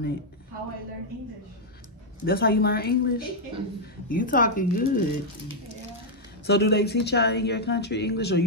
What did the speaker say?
How I learn English. That's how you learn English? You talking good. Yeah. So do they teach y'all in your country English, or you